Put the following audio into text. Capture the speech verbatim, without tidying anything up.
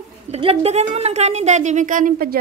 Lagdagan mo ng kanin, Daddy. May kanin pa dyan.